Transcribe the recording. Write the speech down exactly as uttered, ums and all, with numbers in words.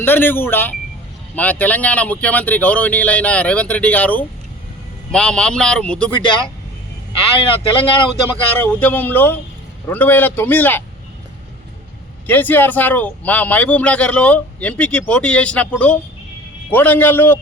అందరినీ కూడా మా తెలంగాణ ముఖ్యమంత్రి గౌరవనీయులైన రేవంత్ రెడ్డి గారు మా మామనారు ముద్దుబిడ్డ. ఆయన తెలంగాణ ఉద్యమకార ఉద్యమంలో రెండు వేల తొమ్మిదిలో కేసీఆర్ సారు మా మహబూబ్ నగర్లో ఎంపీకి పోటీ చేసినప్పుడు కోడంగల్లు.